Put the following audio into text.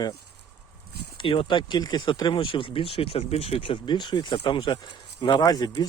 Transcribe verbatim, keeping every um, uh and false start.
І отак кількість отримувачів збільшується, збільшується, збільшується. Там вже наразі більше.